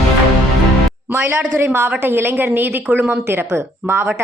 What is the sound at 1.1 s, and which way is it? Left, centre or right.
A woman's voice, right.